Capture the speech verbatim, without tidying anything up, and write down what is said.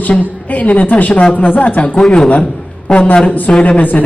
İçin elini taşın altına zaten koyuyorlar. Onlar söylemese de.